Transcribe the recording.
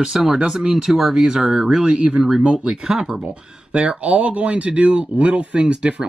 Similar doesn't mean two RVs are really even remotely comparable. They are all going to do little things differently.